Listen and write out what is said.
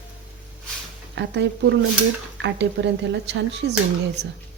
आता हे पूर्ण दूध आटेपर्यंत ह्याला छान शिजवून घ्यायचं.